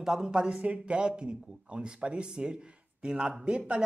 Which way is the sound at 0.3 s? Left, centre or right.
Right.